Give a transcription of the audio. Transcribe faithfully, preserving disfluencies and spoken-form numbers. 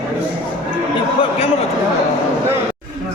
Camera.